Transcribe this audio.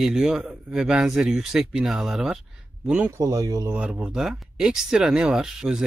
Geliyor ve benzeri yüksek binalar var. Bunun kolay yolu var burada. Ekstra ne var?